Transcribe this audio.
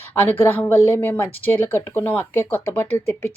అనుగ్రహం వల్లే మేము మంచి చీరలు కట్టుకున్నాం. అక్కే కొత్త బట్టలు తెప్పించి.